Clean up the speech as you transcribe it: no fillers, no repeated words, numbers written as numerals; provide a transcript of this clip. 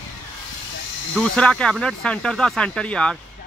दूसरा cabinet centre का centre यार।